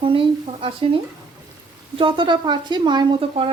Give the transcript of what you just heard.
ফোনেই আসেনি। যতটা পারছি মায়ের মতো করার।